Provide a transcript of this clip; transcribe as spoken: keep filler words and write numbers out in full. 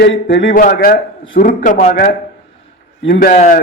தெளிவாக சுருக்கமாக இந்த.